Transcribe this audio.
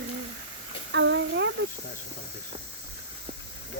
Але риби. Читай, що там пише.